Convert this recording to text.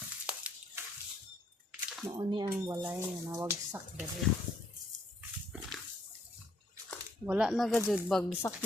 Mao ni ang balay nga nawagsak diri. Wala na gajud, bagsak.